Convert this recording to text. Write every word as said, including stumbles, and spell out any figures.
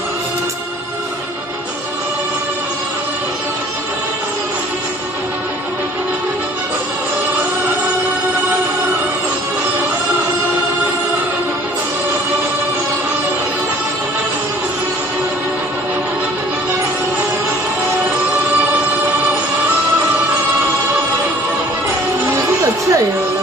Music अच्छा है ये वाला।